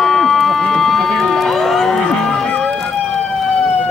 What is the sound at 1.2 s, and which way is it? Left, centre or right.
Music, centre.